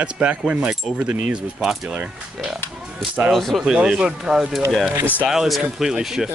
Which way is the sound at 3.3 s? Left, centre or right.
Centre.